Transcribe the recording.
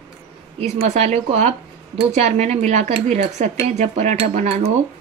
इस मसाले को आप 2-4 महीने मिलाकर भी रख सकते हैं, जब पराठा बनाना हो।